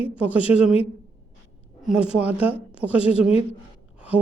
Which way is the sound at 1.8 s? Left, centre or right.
Centre.